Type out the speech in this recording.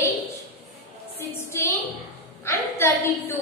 8, 16 and 32.